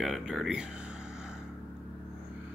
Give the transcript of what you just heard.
Got it dirty.